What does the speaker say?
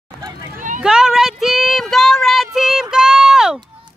Go, red team! Go, red team! Go!